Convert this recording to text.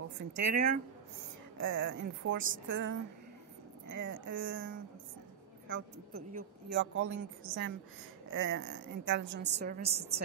Of Interior, enforced, how you are calling them, intelligence service, etc.